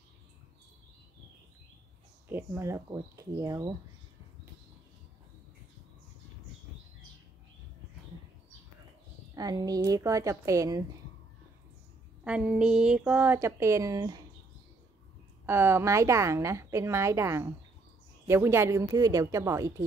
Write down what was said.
เกล็ดมรกตเขียว อันนี้ก็จะเป็น ไม้ด่างนะเป็นไม้ด่าง เดี๋ยวคุณยายลืมชื่อเดี๋ยวจะบอกอีกที